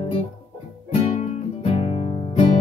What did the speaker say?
(no speech)